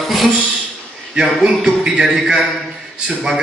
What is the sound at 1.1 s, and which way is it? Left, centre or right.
A man's voice, centre.